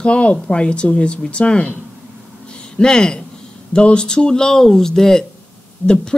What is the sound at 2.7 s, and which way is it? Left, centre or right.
Speech, centre.